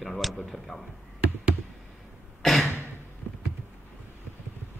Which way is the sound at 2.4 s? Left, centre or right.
Centre.